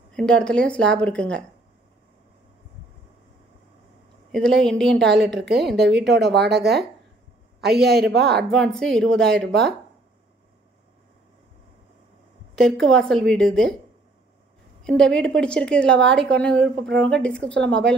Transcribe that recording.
இந்த இடத்துலையும் ஸ்லாப் இருக்குங்க. இதில் இந்தியன் டாய்லெட் இருக்குது. இந்த வீட்டோட வாடகை 5000 ரூபாய், அட்வான்ஸு 20,000 ரூபாய். தெற்கு வாசல் வீடு இது. இந்த வீடு பிடிச்சிருக்கு, இதில் வாடகைக்கு ஒன்று விருப்பப்படுறவங்க டிஸ்கிரிப்ஷனில் மொபைல்.